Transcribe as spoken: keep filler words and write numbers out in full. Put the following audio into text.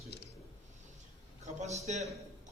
Kapasite.